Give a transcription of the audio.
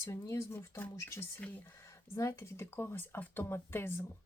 В тому ж числі, знаєте, від якогось автоматизму.